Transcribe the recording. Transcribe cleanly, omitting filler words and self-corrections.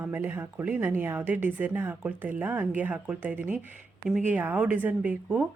ಆಮೇಲೆ ಹಾಕ್ಕೊಳ್ಳಿ. ನಾನು ಯಾವುದೇ ಡಿಸೈನ್ನ ಹಾಕ್ಕೊಳ್ತಾ ಇಲ್ಲ, ಹಂಗೆ ಹಾಕ್ಕೊಳ್ತಾ ಇದ್ದೀನಿ. ನಿಮಗೆ ಯಾವ ಡಿಸೈನ್ ಬೇಕು.